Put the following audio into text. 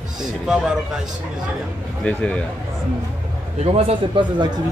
Je suis pas marocain, je suis nigérien. Nigeria. Et comment ça se passe les activités?